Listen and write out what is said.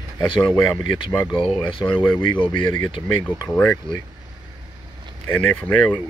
That's the only way I'm gonna get to my goal. That's the only way we gonna be able to get to Mingle correctly. And then from there,